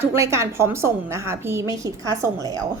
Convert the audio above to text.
ทุกรายการพร้อมส่งนะคะ พี่ไม่คิดค่าส่งแล้ว